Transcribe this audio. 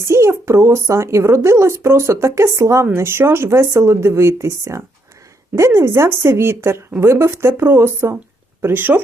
Сіяв проса, і вродилось просо таке славне, що аж весело дивитися. Де не взявся вітер, вибив те просо. Прийшов.